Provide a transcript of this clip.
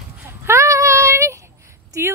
Hi! Do you